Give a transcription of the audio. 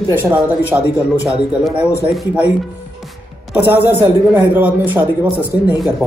Pressure आ रहा था कि शादी कर लो, शादी कर लो, and I was like कि भाई 50,000 सैलरी में मैं हैदराबाद में शादी के बाद सस्टेन नहीं कर पाऊँ।